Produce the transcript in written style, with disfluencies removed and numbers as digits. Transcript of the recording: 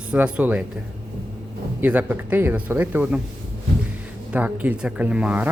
Засолити. І запекти, і засолити одну. Так, кільця кальмара.